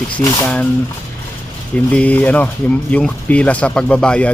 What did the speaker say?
Siksikan, hindi ano, yung pila sa pagbabayad.